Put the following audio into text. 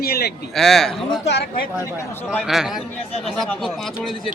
নিয়ে লাগবি। হ্যাঁ। তো আরেক ভাই। হ্যাঁ। আমরা 5 ওড়ে দিচ্ছি।